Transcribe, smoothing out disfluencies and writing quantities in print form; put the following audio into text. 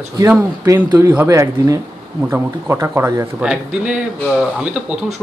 কিরম পেন তৈরি হবে একদিনে? মোটামুটি কটা করা যেতে পারে একদিনে? আমি তো প্রথম।